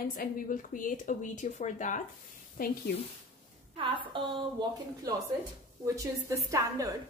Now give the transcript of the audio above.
And we will create a video for that. Thank you. Have a walk-in closet, which is the standard.